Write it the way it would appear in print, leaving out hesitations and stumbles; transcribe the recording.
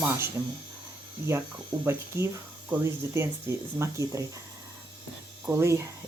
По-домашньому, як у батьків колись в дитинстві з макітри. Коли